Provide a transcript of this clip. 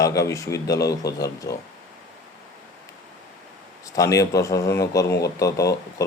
ঢাকা বিশ্ববিদ্যালয় উপাচার্য। স্থানীয় প্রশাসনের কর্মকর্তা।